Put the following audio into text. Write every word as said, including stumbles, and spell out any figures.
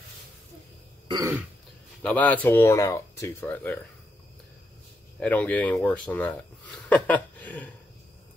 Now that's a worn out tooth right there. It don't get any worse than that.